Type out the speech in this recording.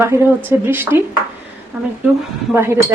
বাহিরে হচ্ছে বৃষ্টি, আমি একটু বাহিরে।